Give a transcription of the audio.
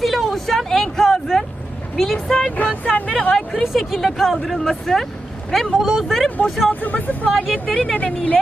Ile oluşan enkazın bilimsel yöntemlere aykırı şekilde kaldırılması ve molozların boşaltılması faaliyetleri nedeniyle.